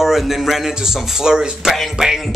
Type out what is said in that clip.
And then ran into some flurries, bang, bang,